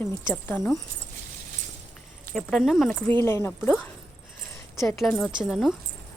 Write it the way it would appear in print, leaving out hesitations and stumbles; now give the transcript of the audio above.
మీకు చెప్తాను. ఎప్పుడన్నా మనకు వీలైనప్పుడు చెట్లను వచ్చిందను.